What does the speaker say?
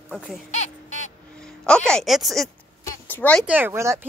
Okay. Okay, it's right there where that